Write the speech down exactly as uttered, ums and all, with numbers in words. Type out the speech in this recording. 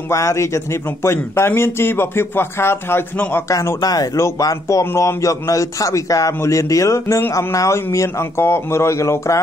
ង្វារាជធានីភ្នំពេញ ដែលមានជីវភាពខ្វះខាត ហើយក្នុងឱកាសនោះដែរ លោកបានពាំនាំយកនៅថវិកាមួយលានរៀល និងអំណោយមានអង្ករមួយរយគីឡូក្រាម។